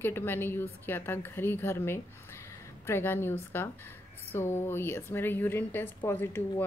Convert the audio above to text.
Kit मैंने use किया था घर ही घर में, प्रेगा न्यूज़ का। सो यस, मेरा urine test positive हुआ।